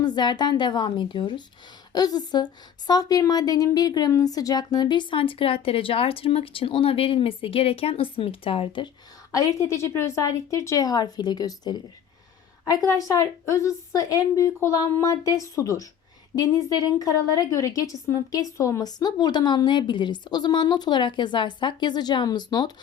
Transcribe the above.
Yerden devam ediyoruz. Öz ısı, saf bir maddenin 1 gramının sıcaklığını 1 santigrat derece artırmak için ona verilmesi gereken ısı miktarıdır. Ayırt edici bir özelliktir. C harfiyle gösterilir. Arkadaşlar, öz ısısı en büyük olan madde sudur. Denizlerin karalara göre geç ısınıp geç soğumasını buradan anlayabiliriz. O zaman not olarak yazarsak yazacağımız not.